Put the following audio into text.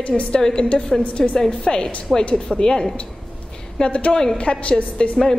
Stoic indifference to his own fate, waited for the end. Now, the drawing captures this moment.